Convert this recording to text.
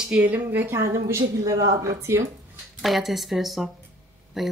Diyelim ve kendimi bu şekilde rahatlatayım. Bayat espresso.